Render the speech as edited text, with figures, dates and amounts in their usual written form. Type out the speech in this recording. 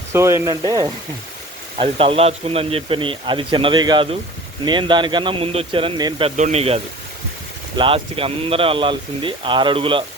So ఏంటంటే అది తలదాచుకుందని చెప్పని అది చిన్నదే కాదు, నేను దానికన్నా ముందు వచ్చానని నేను పెద్దోడిని కాదు. లాస్ట్కి అందరం వెళ్ళాల్సింది 6 అడుగుల.